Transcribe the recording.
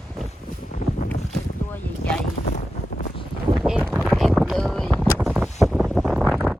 ตัวใหญ่ๆ เอฟเอฟเลย